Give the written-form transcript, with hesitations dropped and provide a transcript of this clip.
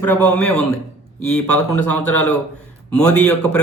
ప్రభావమే ఉంది. ఈ 11 సంవత్సరాలు మోదీ యొక్క.